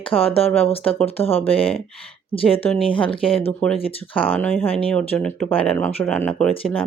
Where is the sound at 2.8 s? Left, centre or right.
Left.